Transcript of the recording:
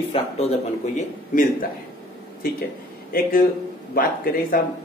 Fructose अपन को ये मिलता है। ठीक है, एक बात करें साहब।